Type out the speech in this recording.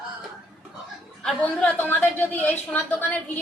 আর বন্ধুরা, তোমাদের যদি এই সোনার দোকানের ভিডিও